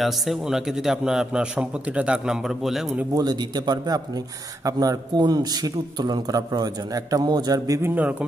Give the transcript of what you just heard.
আছে, ওনাকে যদি আপনার আপনার সম্পত্তিটা দাগ নাম্বার বলে, উনি বলে দিতে পারবে আপনি আপনার কোন শিট উত্তোলন করা প্রয়োজন। একটা মৌজার বিভিন্ন রকম।